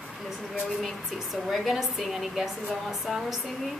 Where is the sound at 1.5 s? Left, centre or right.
Centre.